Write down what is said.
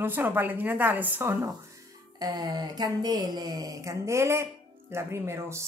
Non sono palle di Natale, sono candele, la prima è rossa.